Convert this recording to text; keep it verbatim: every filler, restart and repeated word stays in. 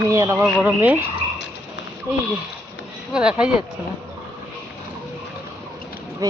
আমি আর আমার বড় মেয়ে, এই যে দেখাই যাচ্ছে না।